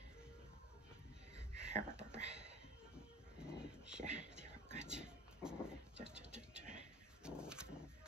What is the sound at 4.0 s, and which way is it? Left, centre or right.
Whispering, right.